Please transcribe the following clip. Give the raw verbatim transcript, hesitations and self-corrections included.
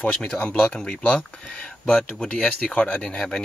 Forced me to unblock and reblock. But with the S D card, I didn't have any.